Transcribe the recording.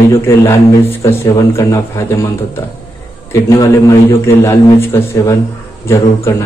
मरीजों के लिए लाल मिर्च का सेवन करना फायदेमंद होता है। किडनी वाले मरीजों के लिए लाल मिर्च का सेवन जरूर करना।